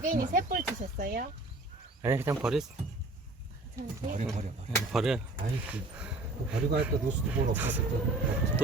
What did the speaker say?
고객님 쇳불 드셨어요? 아니, 그냥 버려. 버려 버려 버려. 버려. 아이, 그 버리고 할때 lost ball 없어서 또.